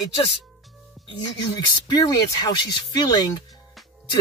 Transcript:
It just, you experience how she's feeling to